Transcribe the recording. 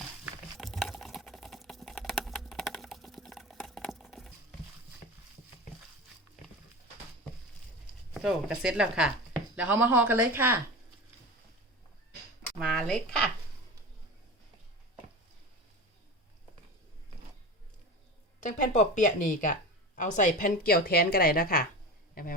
โอ้ก็เสร็จแล้วค่ะ แล้วเรามาห่อกันเลยค่ะ มาเลยค่ะ จังแผ่นปอเปียะนี่ก็เอาใส่แผ่นเกี่ยวแทนก็ได้นะคะ